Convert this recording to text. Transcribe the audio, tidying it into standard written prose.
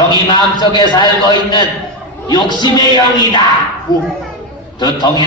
두통이 마음속에 살고 있는 욕심의 영이다. 두통이.